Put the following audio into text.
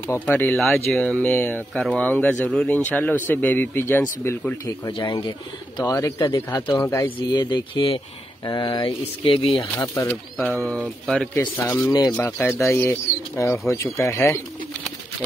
Proper इलाज मैं करवाऊंगा ज़रूर इंशाल्लाह, उससे बेबी पिजन्स बिल्कुल ठीक हो जाएंगे। तो और एक का दिखाता हूँ गाइस, ये देखिए इसके भी यहाँ पर के सामने बाकायदा ये हो चुका है।